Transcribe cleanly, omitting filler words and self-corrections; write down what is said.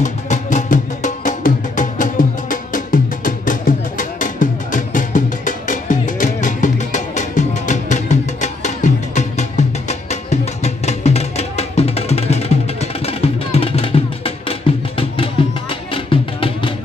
(no speech)